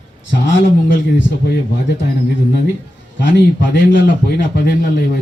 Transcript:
చాలా ముంగలికి తీసుకుపోయే బాధ్యత ఆయన మీద ఉన్నది. కానీ ఈ 10 ఏళ్లలో పోయిన 10 ఏళ్లలో ఏవైతే